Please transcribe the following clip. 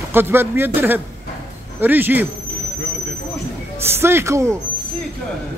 قطبان 100 درهم. ريجيم ستيكو.